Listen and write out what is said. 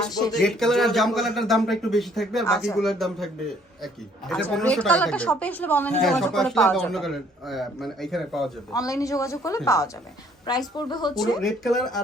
Red colour আর জাম কালারটার দামটা একটু বেশি থাকবে, আর বাকিগুলোর দাম থাকবে একই। এটা 1500 টাকা রেড কালারটা থাকবে। শপে আসলে বা অনলাইনে যোগাযোগ হ্যাঁ, শপে আসলে করলে পাওয়া যাবে। বা অন্য কালার মানে এখানে পাওয়া যাবে। অনলাইনে যোগাযোগ করলে পাওয়া যাবে। প্রাইস পড়বে হচ্ছে রেড কালার।